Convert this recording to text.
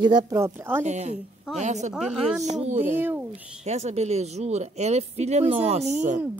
Vida própria. Olha aqui. Olha, essa belezura. Ah, meu Deus. Essa belezura, ela é filha nossa. Linda.